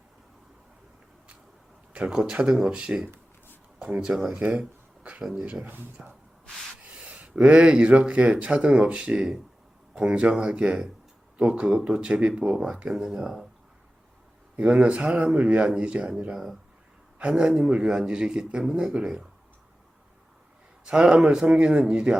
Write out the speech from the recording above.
결코 차등 없이 공정하게 그런 일을 합니다. 왜 이렇게 차등 없이 공정하게 또 그것도 제비 뽑아 맡겼느냐? 이거는 사람을 위한 일이 아니라 하나님을 위한 일이기 때문에 그래요. 사람을 섬기는 일이